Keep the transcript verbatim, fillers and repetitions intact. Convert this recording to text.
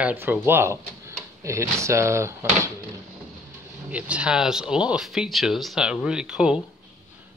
Had for a while. It's uh, it has a lot of features that are really cool.